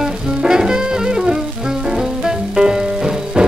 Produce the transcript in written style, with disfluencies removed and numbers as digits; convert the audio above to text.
(no speech)